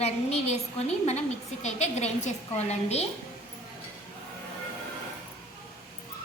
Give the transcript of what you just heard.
ఇవన్నీ వేసుకొని మనం మిక్సీకి అయితే గ్రైండ్ చేసుకోవాలండి.